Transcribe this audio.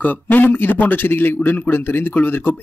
மேலும் இது போன்ற செய்திகளை உடனுக்குடன் தெரிந்து கொள்வதற்கும்.